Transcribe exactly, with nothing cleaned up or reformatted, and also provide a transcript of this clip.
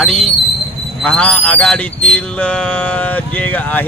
आणि महाआघाडीतील अ, जे आहे.